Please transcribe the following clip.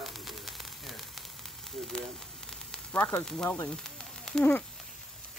Here, Grant. Rocco's welding.